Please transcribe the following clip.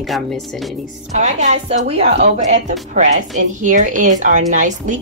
I'm missing any. All right, guys, so we are over at the press, and here is our nicely